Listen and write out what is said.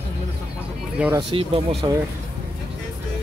Y ahora sí, vamos a ver.